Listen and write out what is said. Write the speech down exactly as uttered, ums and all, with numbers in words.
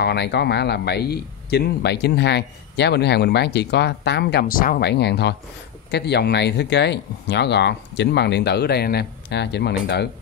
Này có mã là bảy chín bảy chín hai, giá bên cửa hàng mình bán chỉ có tám trăm sáu mươi bảy ngàn thôi. Cái dòng này thiết kế nhỏ gọn, chỉnh bằng điện tử đây anh em ha, chỉnh bằng điện tử.